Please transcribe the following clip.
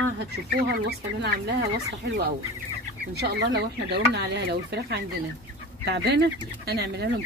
هتشوفوها الوصفة اللي أنا عاملاها وصفه حلوة قوي ان شاء الله. لو إحنا داومنا عليها، لو الفراخ عندنا تعبانة هنعملها لهم.